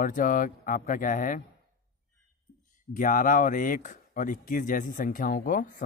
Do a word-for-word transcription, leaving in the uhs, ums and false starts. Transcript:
और जो आपका क्या है, ग्यारह और एक और इक्कीस जैसी संख्याओं को।